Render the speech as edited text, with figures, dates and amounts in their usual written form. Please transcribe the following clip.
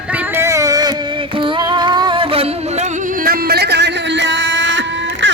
പിന്നെ പൂവൊന്നും നമ്മൾ കാണൂല.